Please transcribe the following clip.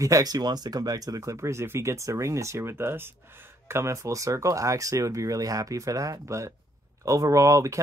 He actually wants to come back to the Clippers. If he gets the ring this year with us, coming full circle, I actually would be really happy for that. But overall, we kept